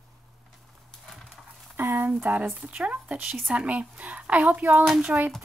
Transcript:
And that is the journal that she sent me. I hope you all enjoyed.